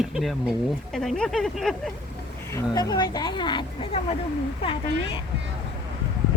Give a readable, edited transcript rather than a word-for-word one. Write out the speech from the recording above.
เนี่ยหมู ไปทางนู้น แล้วก็ไปชายหาดไม่ต้องมาดูหมูป่าตรงนี้